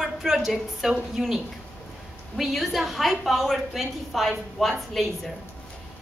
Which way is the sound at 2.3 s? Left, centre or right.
Centre.